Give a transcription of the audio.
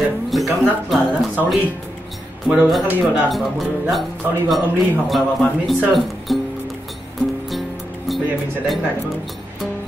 Được cắm jack là jack 6 ly, một đầu jack 6 ly vào đàn và một đầu jack 6 ly vào âm ly hoặc là vào bàn mixer. Bây giờ mình sẽ đánh lại cho các bạn.